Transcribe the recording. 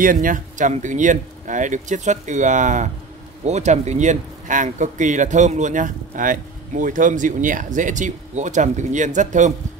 Nhiên nhá, trầm tự nhiên. Đấy, được chiết xuất từ gỗ trầm tự nhiên, hàng cực kỳ là thơm luôn nhá. Đấy, mùi thơm dịu nhẹ, dễ chịu, gỗ trầm tự nhiên rất thơm.